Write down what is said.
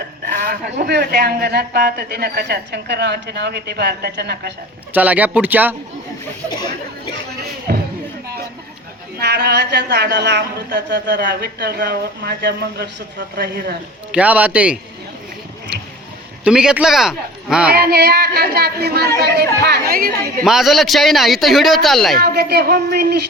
उभे होते अंगणात, पाहत होते नकाशात. शंकररावांचे नाव घेते भारताच्या नकाशात. चला, घ्या पुढच्या. नारळाच्या झाडाला अमृताचा झरा, विठ्ठलराव माझ्या मंगळसूत्रात हिरा. क्या बात आहे. तुम्ही घेतलं का? हा. आकाशात विमान चालले. माझं लक्ष आहे ना, इथं व्हिडिओ चाललाय. नाव घेते होम मिनिस्टर.